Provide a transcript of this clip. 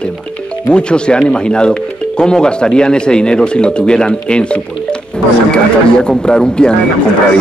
Tema. Muchos se han imaginado cómo gastarían ese dinero si lo tuvieran en su poder. Me encantaría comprar un piano. Compraría.